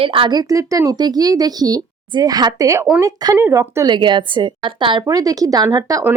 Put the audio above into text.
এর আগের ক্লিপটা নিতে গিয়েই দেখি যে হাতে অনেকখানি রক্ত লেগে আছে, আর তারপরে দেখি ডান হাতটা।